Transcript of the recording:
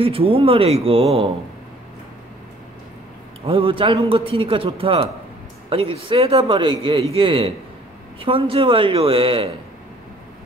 되게 좋은 말이야, 이거. 아이고, 짧은 거 튀니까 좋다. 아니, 이게 세단 말이야, 이게. 이게 현재 완료에.